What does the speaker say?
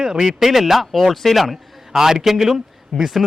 Retail അല്ല, ഹോൾസെയിലാണ്. ആർക്കെങ്കിലും business.